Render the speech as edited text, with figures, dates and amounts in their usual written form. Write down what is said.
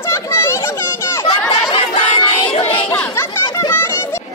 नहीं रुकेंगे, तब तक हड़ताल नहीं रुकेगी। जब तक हमारी।